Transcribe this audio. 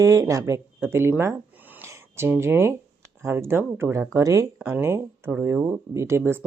અને આપણે તપેલીમાં ઝીણી ઝીણી હવે એકદમ ટુકડા કરી અને થોડું એવું 2 ટેબલ.